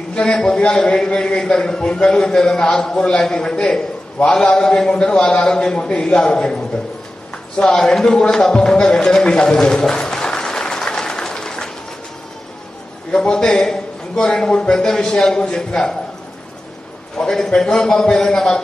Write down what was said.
ఇంట్లోనే పొద్దుగాల వేడి వేడిగా ఇంత రెండు పుల్కలు, ఇంత ఏదైనా ఆకుకూర లాంటివి పెడితే వాళ్ళు ఆరోగ్యంగా ఉంటారు, వాళ్ళు ఆరోగ్యంగా ఉంటే ఇల్లు ఆరోగ్యంగా ఉంటారు. సో ఆ రెండు కూడా తప్పకుండా వెంటనే మీకు అందజేస్తాం. ఇకపోతే ఇంకో 2-3 పెద్ద విషయాలు కూడా చెప్పినారు. ఒకటి, పెట్రోల్ పంప్ ఏదైనా మాకు.